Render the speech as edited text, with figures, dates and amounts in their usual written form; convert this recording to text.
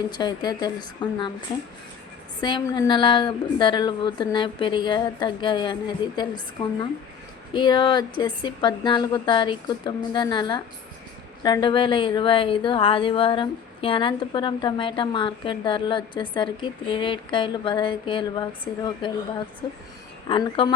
గురించి అయితే తెలుసుకుందాం ఫ్రెండ్స్. సేమ్ నిన్నలాగా ధరలు పోతున్నాయి, పెరిగాయి, తగ్గాయి అనేది తెలుసుకుందాం. ఈరోజు వచ్చేసి 14 తారీఖు 9వ నెల 2025 ఆదివారం. ఈ అనంతపురం టమాటా మార్కెట్ ధరలు వచ్చేసరికి 3 రేట్ కాయలు 15 కేజీల బాక్స్, 20 కేజీల బాక్సు.